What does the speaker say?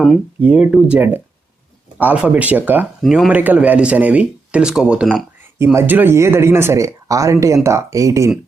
A to Z alphabets యొక్క numerical values అనేవి తెలుసుకోబోతున్నాం. ఈ మధ్యలో ఏది అడిగినా సరే, ఆర్ అంటే ఎంత? 18.